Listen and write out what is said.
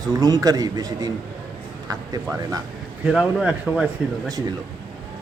জুলুমকারী বেশি দিন থাকতে পারে না। ফেরাউনও এক সময় ছিল নাকি? ছিল।